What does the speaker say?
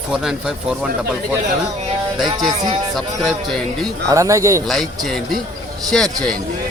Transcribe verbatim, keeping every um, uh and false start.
Four nine five four one double four seven. దయచేసి subscribe చేయండి, అడన్నాయి చేయి. లైక్ చేయండి, షేర్ చేయండి.